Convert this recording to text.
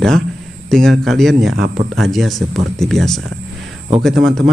Tinggal kalian ya upload aja seperti biasa. Oke teman-teman.